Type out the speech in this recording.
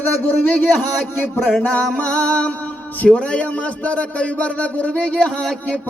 ಗುರುವಿಗೆ ಹಾಕಿ ಪ್ರಣಾಮ. ಶಿವರಾಯ ಮಾಸ್ತರ ಕವಿ ಬರೆದ ಗುರುವಿಗೆ ಹಾಕಿ.